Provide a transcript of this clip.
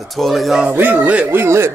The toilet, y'all. We lit. We lit.